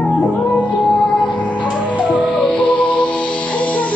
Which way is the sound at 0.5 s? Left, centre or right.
Left.